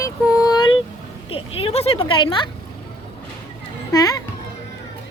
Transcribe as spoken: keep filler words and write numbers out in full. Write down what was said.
Cool. Ilabas mo yung pagkain mo? Ha?